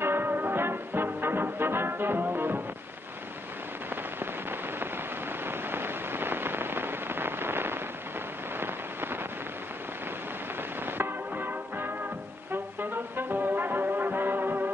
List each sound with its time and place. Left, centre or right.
0.0 s music: right
5.4 s rain: right
8.5 s rain on surface: right
10.9 s music: right
12.9 s foghorn: right